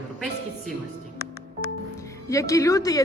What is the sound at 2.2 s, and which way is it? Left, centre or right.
Speech, centre.